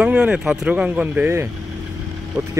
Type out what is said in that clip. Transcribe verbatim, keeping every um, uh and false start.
장면에 다 들어간 건데 어떻게.